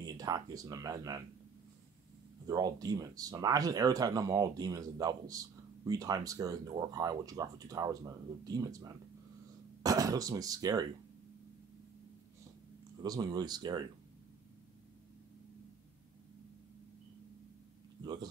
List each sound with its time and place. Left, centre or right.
0.0 s speech: centre
2.4 s speech: centre
13.0 s speech: centre